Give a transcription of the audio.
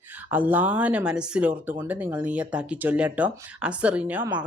അള്ളാഹിനെ മനസ്സിലോർത്തുകൊണ്ട് നിങ്ങൾ നിയ്യത്താക്കി ചൊല്ലട്ടോ. അസറിനോ.